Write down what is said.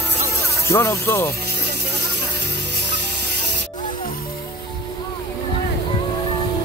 시간 없어.